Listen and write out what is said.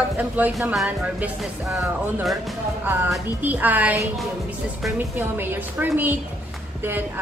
Employed naman or business owner, DTI, yung business permit nyo, mayor's permit, then